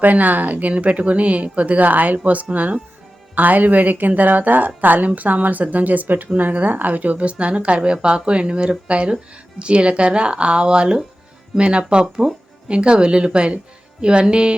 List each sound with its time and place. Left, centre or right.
0.0 s speech: right